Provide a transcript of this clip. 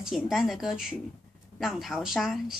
简单的歌曲《浪淘沙》。